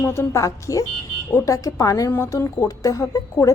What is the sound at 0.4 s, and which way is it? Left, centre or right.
A woman's voice, left.